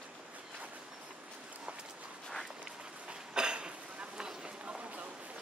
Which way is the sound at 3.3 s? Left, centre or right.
Right.